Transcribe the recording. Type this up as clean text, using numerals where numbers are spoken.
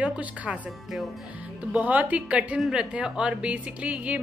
हो, कुछ खा सकते हो। तो बहुत ही कठिन व्रत है और बेसिकली ये।